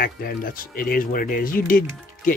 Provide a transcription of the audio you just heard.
Back then, it is what it is. You did get